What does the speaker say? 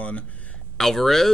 Alvarez.